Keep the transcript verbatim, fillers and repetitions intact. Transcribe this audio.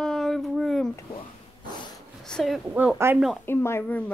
Room tour. So, well, I'm not in my room.